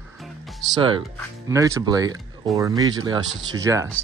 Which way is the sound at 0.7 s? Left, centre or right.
Centre.